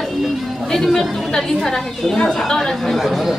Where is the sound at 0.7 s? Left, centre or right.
Centre.